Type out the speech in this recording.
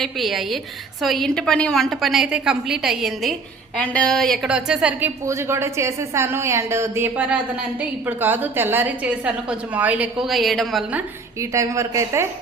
అయిపోయాయి. సో ఇంటి పని వంట పని అయితే కంప్లీట్ అయ్యింది. అండ్ ఇక్కడ వచ్చేసరికి పూజ కూడా చేసేసాను. అండ్ దీపారాధన అంటే ఇప్పుడు కాదు, తెల్లారి చేశాను. కొంచెం ఆయిల్ ఎక్కువగా వేయడం వలన ఈ టైం వరకు అయితే.